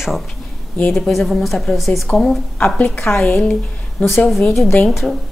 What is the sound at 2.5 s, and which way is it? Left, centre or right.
Speech, left.